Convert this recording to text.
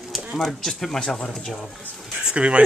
I might have just put myself out of a job. It's gonna be my